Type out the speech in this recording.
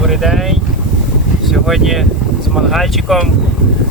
Добрий день. Сьогодні з мангальчиком.